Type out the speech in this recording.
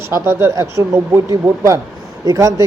7190টি vote পান। এখান থেকে।